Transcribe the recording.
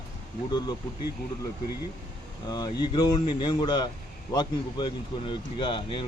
గూడూరులో పుట్టి గూడూరులో పెరిగి ఈ గ్రౌండ్ని నేను కూడా వాకింగ్ ఉపయోగించుకునే వ్యక్తిగా నేను.